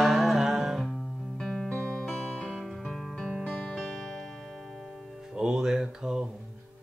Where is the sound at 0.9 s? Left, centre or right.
Centre.